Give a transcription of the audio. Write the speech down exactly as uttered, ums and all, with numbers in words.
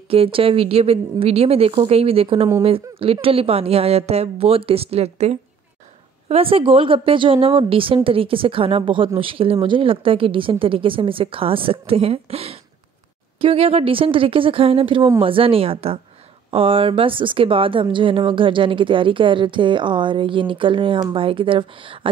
के चाहे वीडियो पे वीडियो में देखो, कहीं भी देखो ना, मुंह में लिटरली पानी आ जाता है, बहुत टेस्टी लगते हैं। वैसे गोलगप्पे जो है ना वो डिसेंट तरीके से खाना बहुत मुश्किल है, मुझे नहीं लगता है कि डिसेंट तरीके से हम इसे खा सकते हैं, क्योंकि अगर डिसेंट तरीके से खाएं ना फिर वो मज़ा नहीं आता। और बस उसके बाद हम जो है ना वो घर जाने की तैयारी कर रहे थे और ये निकल रहे हैं हम बाहर की तरफ।